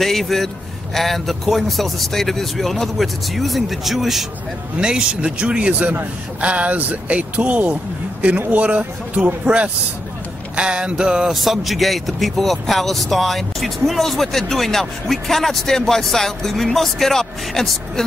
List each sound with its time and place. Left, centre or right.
0.0 s speech: centre
4.7 s speech: centre
10.5 s a sound: centre
11.3 s speech: centre